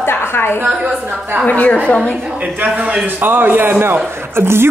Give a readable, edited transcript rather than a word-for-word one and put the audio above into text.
That high. No, he wasn't up that high. When you were filming. It definitely just. Oh yeah, no. You.